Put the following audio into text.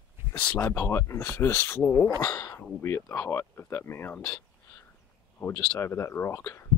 The slab height in the first floor will be at the height of that mound, or just over that rock.